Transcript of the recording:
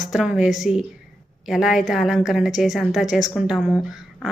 వస్త్రం వేసి ఎలా అయితే అలంకరణ చేసి అంతా చేసుకుంటామో.